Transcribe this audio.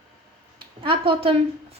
A potem w